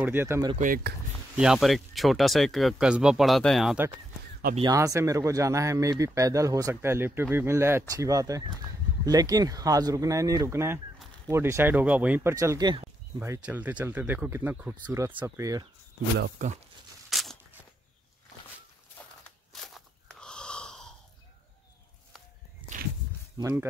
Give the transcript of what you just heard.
छोड़ दिया था मेरे को एक यहाँ पर एक छोटा सा एक कस्बा पड़ा था यहाँ तक। अब यहाँ से मेरे को जाना है, मे बी पैदल हो सकता है, लिफ्ट भी मिल जाए अच्छी बात है, लेकिन आज रुकना है नहीं रुकना है वो डिसाइड होगा वहीं पर चल के। भाई चलते चलते देखो कितना खूबसूरत सा पेड़ गुलाब का। मन कर।